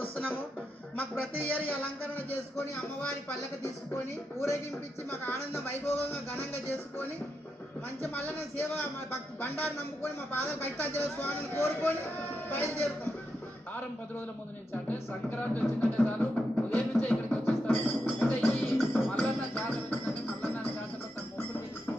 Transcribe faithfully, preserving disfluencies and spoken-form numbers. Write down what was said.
వస్తున్నాము. మాకు ప్రతి ఇయర్ ఈ అలంకరణ చేసుకొని అమ్మవారి పల్లకి తీసుకొని ఊరేగింపించి మాకు ఆనందం వైభోగంగా ఘనంగా చేసుకొని మంచి మల్లన్న సేవ మా భక్తి బండారు నమ్ముకొని మా పాదాలు కష్టాచల స్వామిని కోరుకొని బయలుదేరుతాం. వారం పది రోజుల ముందు నుంచి అంటే సంక్రాంతి వచ్చిందంటే చాలు ఉదయం నుంచే ఇక్కడికి వచ్చేస్తారు. అయితే ఈ మల్లన్న జాతర వచ్చిందంటే మల్లన్న జాతరలో తమ మొక్కులు చెల్లించుకుంటారు.